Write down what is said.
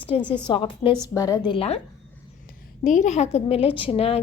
Consistency softness ಬರೋದಿಲ್ಲ. ನೀರು ಹಾಕಿದ್ಮೇಲೆ ಚೆನ್ನಾಗಿ.